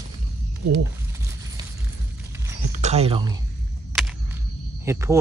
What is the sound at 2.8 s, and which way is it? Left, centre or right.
Speech, centre.